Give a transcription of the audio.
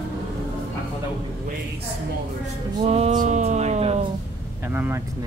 I thought that would be way smaller or something like that. And I'm like,